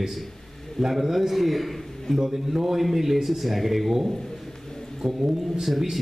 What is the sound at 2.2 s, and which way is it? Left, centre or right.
A man's voice, centre.